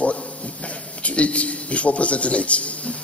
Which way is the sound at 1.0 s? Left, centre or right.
Left.